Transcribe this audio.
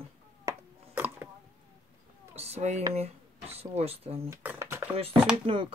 Своими свойствами. То есть цветную.